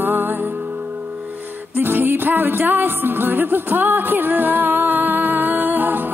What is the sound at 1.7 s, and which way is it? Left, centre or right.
Music, right.